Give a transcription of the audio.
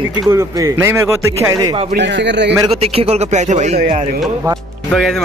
गोलगप्पे। नहीं, मेरे को तीखे आए थे, मेरे को तीखे गोलगप्पे आए थे भाई। यार।